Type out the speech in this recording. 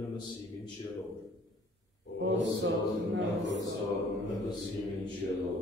Në mësimin qiellor. O Zot, na forco në mësimin qiellor.